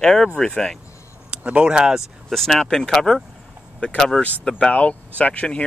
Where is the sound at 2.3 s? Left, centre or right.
Centre.